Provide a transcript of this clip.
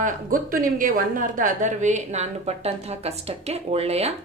ಗೊತ್ತು ನಿಮಗೆ, one or the other way ನಾನು ಪಟ್ಟಂತಹ ಕಷ್ಟಕ್ಕೆ ಒಳ್ಳೆಯ.